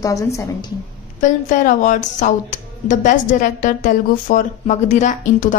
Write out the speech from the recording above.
2017. Filmfare Awards South, the Best Director Telugu for Magadheera in